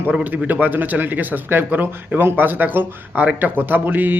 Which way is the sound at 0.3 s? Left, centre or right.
Right.